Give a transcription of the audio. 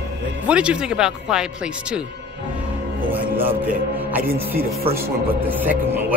What did you think about Quiet Place 2? Oh, I loved it. I didn't see the first one, but the second one.